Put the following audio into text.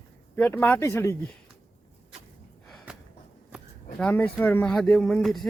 પેટમાં આટી સડી ગઈ. રામેશ્વર મહાદેવ મંદિર છે.